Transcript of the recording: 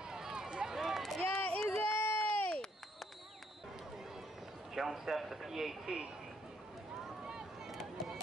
Yeah, Izzy! Jones set for the PAT.